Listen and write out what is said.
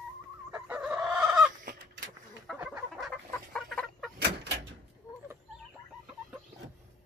(no speech)